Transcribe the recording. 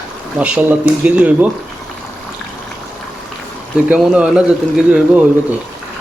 মার্শাল্লাহ 3 কেজি হইব। দেখে মনে হয় না যে 3 কেজি হইব, হইব তো।